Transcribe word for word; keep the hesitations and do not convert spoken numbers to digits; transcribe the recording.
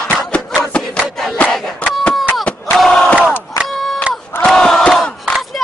حط الكرسي في التلاجة. آه آه آه. حسني.